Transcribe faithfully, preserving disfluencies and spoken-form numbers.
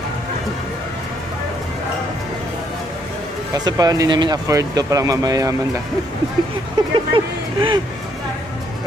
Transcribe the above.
Kasi parang hindi namin afford to, parang mamayaman lang.